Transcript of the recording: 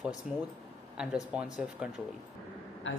for smooth and responsive control. As